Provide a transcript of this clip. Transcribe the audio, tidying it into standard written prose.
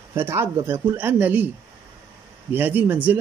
فيتعجب فيقول أن لي بهذه المنزلة.